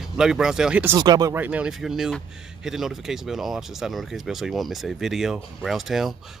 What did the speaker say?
Love you, Brownstown. Hit the subscribe button right now, and if you're new, hit the notification bell on all options, side notification bell so you won't miss a video. Brownstown.